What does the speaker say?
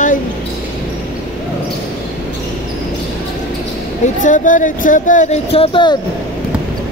8-7, 8-7, 8-7.